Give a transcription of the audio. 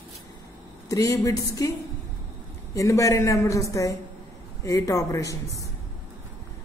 3 బిట్స్కి ఎన్ని binary numbers వస్తాయి? 8 operations.